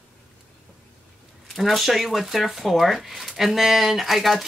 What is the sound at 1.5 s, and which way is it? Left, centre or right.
Speech, centre.